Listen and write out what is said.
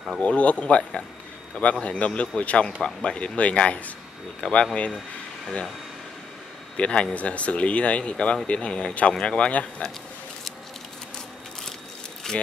Và gỗ lũa cũng vậy, các bác có thể ngâm nước vôi trong khoảng 7 đến 10 ngày thì các bác mới tiến hành xử lý đấy, thì các bác mới tiến hành trồng nha các bác nhé. Đấy. Như